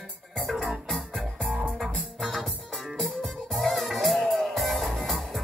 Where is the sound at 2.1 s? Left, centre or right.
Centre.